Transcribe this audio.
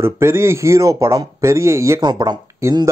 ஒரு பெரிய ஹீரோ படம், பெரிய இயக்குனர் படம், இந்த